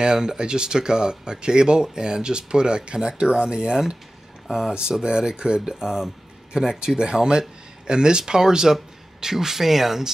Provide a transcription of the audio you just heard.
And I just took a cable and just put a connector on the end so that it could connect to the helmet. And this powers up two fans.